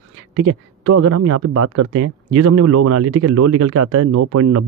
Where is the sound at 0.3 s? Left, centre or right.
Right.